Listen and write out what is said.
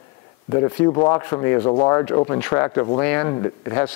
That a few blocks from me is a large open tract of land. It has